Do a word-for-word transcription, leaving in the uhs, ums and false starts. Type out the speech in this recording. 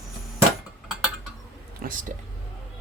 ಅಷ್ಟೇ.